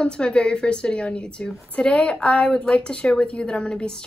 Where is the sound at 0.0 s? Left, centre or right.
Centre.